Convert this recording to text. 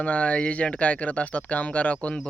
Agent काय करत असतात, कामगाराकडून.